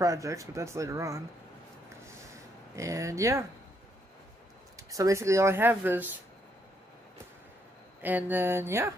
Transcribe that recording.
Projects, but that's later on. And yeah. So basically all I have is, and then yeah.